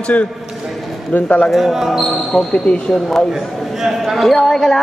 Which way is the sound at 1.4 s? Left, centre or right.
Centre.